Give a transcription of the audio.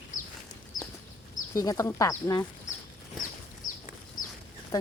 จริงก็ต้องตัดนะ